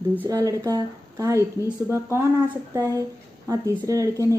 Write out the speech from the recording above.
दूसरा लड़का कहा, इतनी सुबह कौन आ सकता है? और तीसरे लड़के ने।